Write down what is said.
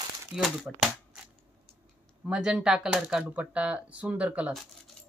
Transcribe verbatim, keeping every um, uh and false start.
यो दुपट्टा magenta colour का दुपट्टा, सुंदर colour.